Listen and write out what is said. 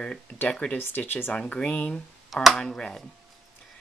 Decorative stitches on green or on red.